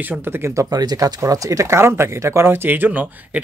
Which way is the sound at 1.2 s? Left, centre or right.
Right.